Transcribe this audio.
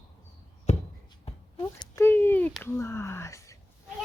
Ух ти, клас!